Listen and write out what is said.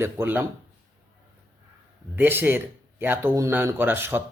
করলাম। দেশের এত উন্নয়ন করা সত্ত্বেও।